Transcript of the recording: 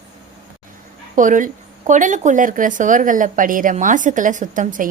பொருள்: குடலுக்குள்ள இருக்கிற சுவர்களில் படிகிற மாசுக்களை சுத்தம் செய்யும்.